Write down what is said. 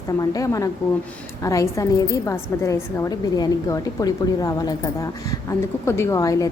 అంటే మనకు రైస్ అనేది బాస్మతి రైస్ కాబట్టి బిర్యానీకి కాబట్టి పొడి పొడి రావాలి కదా, అందుకు కొద్దిగా ఆయిల్.